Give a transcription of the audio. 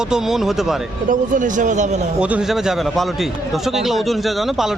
কত মন হতে পারে? এটা ওজন হিসেবে যাবে না। ওজন হিসাবে যাবে না পালটি। দর্শক, এগুলো ওজন হিসাবে যাবে না, পালটি।